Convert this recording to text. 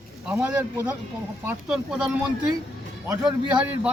আমাদের প্রাক্তন প্রধানমন্ত্রী অটল বিহারীর।